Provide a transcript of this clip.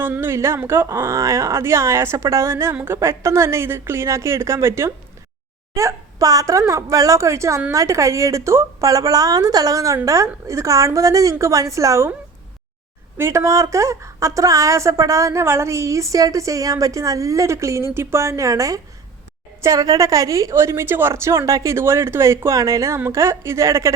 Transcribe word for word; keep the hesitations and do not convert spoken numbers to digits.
ഒന്നുമില്ല. നമുക്ക് അധികം ആയാസപ്പെടാതെ തന്നെ നമുക്ക് പെട്ടെന്ന് തന്നെ ഇത് ക്ലീനാക്കി എടുക്കാൻ പറ്റും. പാത്രം വെള്ളമൊക്കെ ഒഴിച്ച് നന്നായിട്ട് കഴുകിയെടുത്തു. പളപളാന്ന് തിളങ്ങുന്നുണ്ട്. ഇത് കാണുമ്പോൾ തന്നെ നിങ്ങൾക്ക് മനസ്സിലാവും. വീട്ടമ്മമാർക്ക് അത്ര ആയാസപ്പെടാതെ തന്നെ വളരെ ഈസി ആയിട്ട് ചെയ്യാൻ പറ്റിയ നല്ലൊരു ക്ലീനിങ് ടിപ്പ് തന്നെയാണ്. ചിരട്ടയുടെ കരി ഒരുമിച്ച് കുറച്ച് ഉണ്ടാക്കി ഇതുപോലെ എടുത്ത് വെക്കുകയാണെങ്കിൽ നമുക്ക് ഇത് ഇടയ്ക്കിടയ്ക്ക്.